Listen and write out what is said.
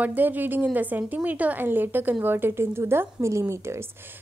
Their reading in the centimeter and later convert it into the millimeters.